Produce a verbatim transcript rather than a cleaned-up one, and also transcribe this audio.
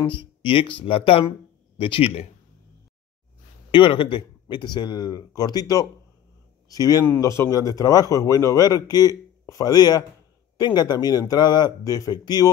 Y ex Latam de Chile. Y bueno, gente, este es el cortito. Si bien no son grandes trabajos, es bueno ver que FAdeA tenga también entrada de efectivo.